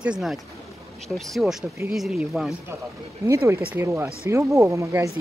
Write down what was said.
Знать, что все, что привезли вам, не только с Леруа, с любого магазина.